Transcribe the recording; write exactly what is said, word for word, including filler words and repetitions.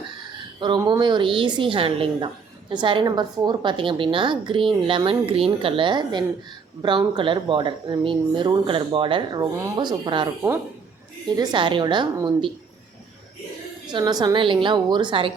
ரொம்பவுமே ஒரு easy handling தான். Sorry number four பார்த்திங்க அப்படின்னா green, lemon green colour, then brown colour border, I mean maroon colour border. ரொம்ப சூப்பராக இருக்கும். இது சாரியோட முந்தி. ஸோ நான் சொன்னேன் இல்லைங்களா, ஒவ்வொரு சாரிக்கும்.